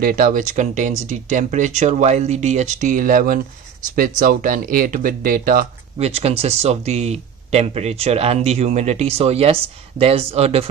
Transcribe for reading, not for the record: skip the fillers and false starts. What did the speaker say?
Data which contains the temperature, while the DHT11 spits out an 8-bit data which consists of the temperature and the humidity. So yes, there's a